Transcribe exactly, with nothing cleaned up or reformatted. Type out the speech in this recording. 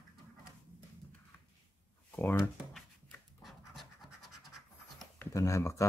Cork. We don't have a cup.